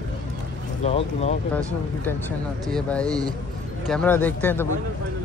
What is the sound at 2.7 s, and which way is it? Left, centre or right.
Speech, centre.